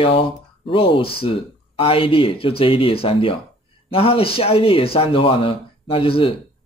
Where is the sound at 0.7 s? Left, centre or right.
Centre.